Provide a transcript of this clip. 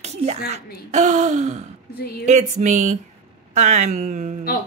It's not me. Is it you? It's me. I'm... Oh.